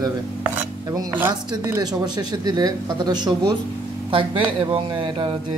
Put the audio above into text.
যাবে। এবং লাস্টে দিলে, সবার শেষে দিলে পাতাটা সবুজ থাকবে এবং এটার যে